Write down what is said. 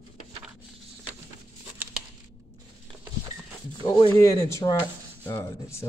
Go ahead and try. It's